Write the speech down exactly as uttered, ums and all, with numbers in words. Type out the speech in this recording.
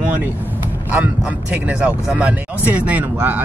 Want it. I'm I'm taking this out because I'm not. Don't say his name no more. I, I